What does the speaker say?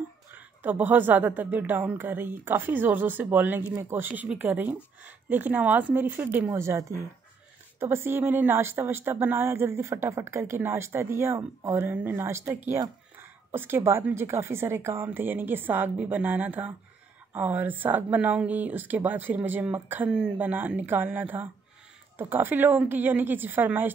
तो बहुत ज़्यादा तबीयत डाउन कर रही है। काफ़ी ज़ोर ज़ोर से बोलने की मैं कोशिश भी कर रही हूँ, लेकिन आवाज़ मेरी फिर डिम हो जाती है। तो बस ये मैंने नाश्ता वाश्ता बनाया, जल्दी फटाफट करके नाश्ता दिया और उन्होंने नाश्ता किया। उसके बाद मुझे काफ़ी सारे काम थे, यानी कि साग भी बनाना था और साग बनाऊंगी। उसके बाद फिर मुझे मक्खन बना निकालना था। तो काफ़ी लोगों की यानी कि फरमाइश।